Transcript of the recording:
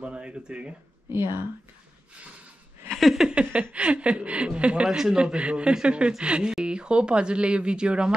बनाएको थिएँ क्या। या। मलाई चाहिँ नदेखाउ। होप हजुरले यो भिडियो।